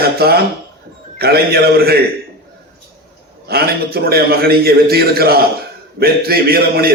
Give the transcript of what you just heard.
தான் கலைஞர் அவர்கள் ஆனைமுத்தனுடைய மகன் இங்கே வெற்றி இருக்கிறார், வெற்றி வீரமணி.